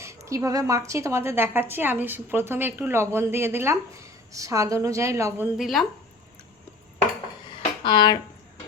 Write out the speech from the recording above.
কিভাবে মাখছি তোমাদের দেখাচ্ছি। আমি প্রথমে একটু লবণ দিয়ে দিলাম, স্বাদ অনুযায়ী লবণ দিলাম। আর